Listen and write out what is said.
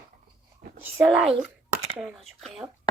이 슬라임 넣어줄게요.